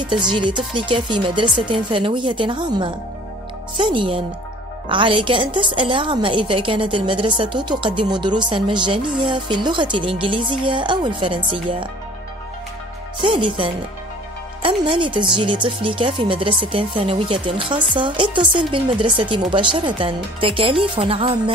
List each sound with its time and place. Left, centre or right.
0.0 s a woman's voice: centre
13.2 s a woman's voice: right